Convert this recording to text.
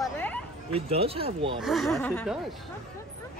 It does have water. Yes, it does.